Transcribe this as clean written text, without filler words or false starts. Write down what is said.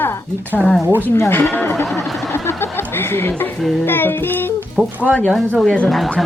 2050년 위시리스트 복권 연속해서 당첨.